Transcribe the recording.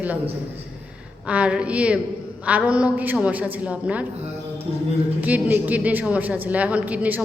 আর আর অন্য কি সমস্যা ছিল আপনার? কিডনির সমস্যা ছিল। এখন কিডনি।